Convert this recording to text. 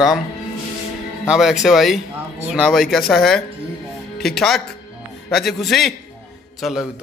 राम। हाँ भाई अक्षय भाई, हाँ, सुना भाई, कैसा है? ठीक है। ठीक ठाक? हाँ। राजी खुशी? हाँ। चलो अभी तो।